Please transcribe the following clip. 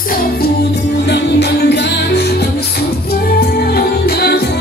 Sa puno ng mangga ang.